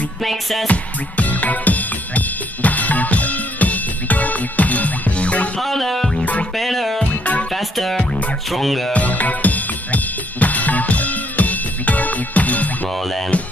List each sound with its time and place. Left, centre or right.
0.2 s music: centre
0.7 s music: left
5.6 s music: centre
8.9 s drum kit: left
13.3 s music: left